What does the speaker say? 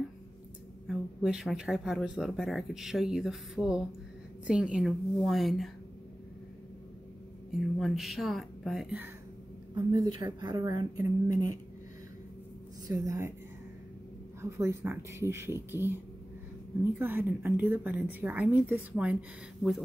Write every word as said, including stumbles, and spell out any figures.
I wish my tripod was a little better. I could show you the full thing in one in one shot, but I'll move the tripod around in a minute so that hopefully it's not too shaky. Let me go ahead and undo the buttons here. I made this one with